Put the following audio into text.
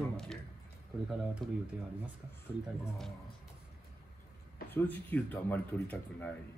これからは取る予定はありますか？取りたいですか？正直言うとあまり取りたくない。